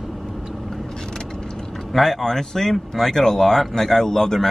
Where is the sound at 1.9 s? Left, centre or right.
Centre.